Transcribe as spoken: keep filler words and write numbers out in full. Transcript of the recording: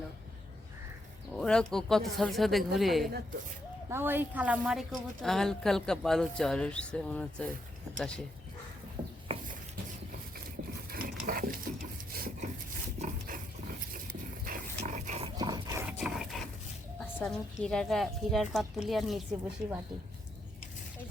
ওরা ক- কত সাথে সাথে ঘুরে। না, ওই খালাম্মারি কবুতর। হালকা হালকা বালু চর উঠছে মনে হচ্ছে আকাশে। আচ্ছা, আমি ফিরাটা ফিরার পাত তুলি আর নিচে বসে বাটি।